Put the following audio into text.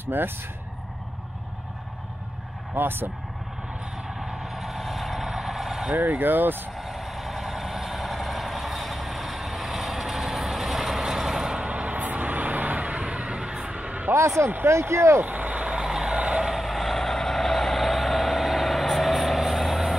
Mess. Awesome. There he goes. Awesome, thank you.